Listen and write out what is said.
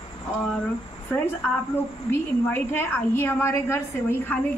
और फ्रेंड्स, आप लोग भी इनवाइट हैं, आइए हमारे घर सेवई खाने।